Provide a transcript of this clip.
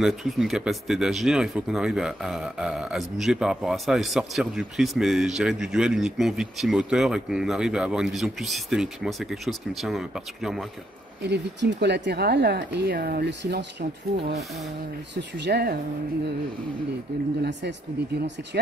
On a tous une capacité d'agir, il faut qu'on arrive à se bouger par rapport à ça et sortir du prisme et je dirais du duel uniquement victime-auteur et qu'on arrive à avoir une vision plus systémique. Moi, c'est quelque chose qui me tient particulièrement à cœur. Et les victimes collatérales et le silence qui entoure ce sujet de l'inceste ou des violences sexuelles.